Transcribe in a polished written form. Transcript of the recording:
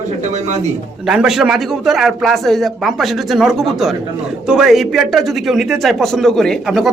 সেটা ভাই মাদি। ডান পাশেটা মাদি কবুতর আর প্লাস বাম পাশেটা হচ্ছে নর কবুতর। তো ভাই, এই পেয়ারটা যদি কেউ নিতে চায় পছন্দ করে, আপনি কত?